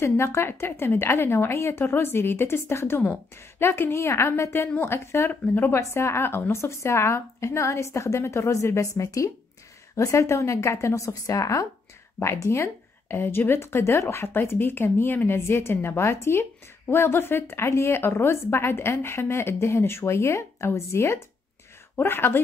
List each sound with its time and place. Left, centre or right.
0.0 s speech: left
5.3 s speech: left
5.7 s speech: left
8.9 s a woman's voice: left
12.2 s speech: left
13.2 s speech: left
21.9 s speech: left